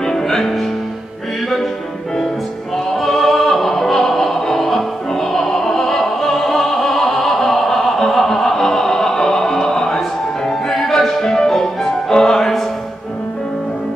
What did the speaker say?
Revenge, revenge, the Morris cries. Revenge, the Morris cries.